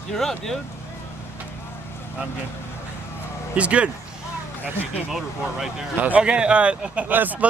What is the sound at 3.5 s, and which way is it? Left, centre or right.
Speech, centre.